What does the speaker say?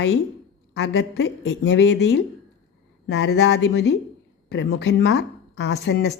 അകത്ത് യജ്ഞവേദിയിൽ നാരദാദിമുനി പ്രമുഖന്മാർ ആസന്ന.